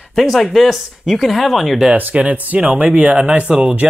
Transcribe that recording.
Things like this you can have on your desk, and it's, you know, maybe a nice little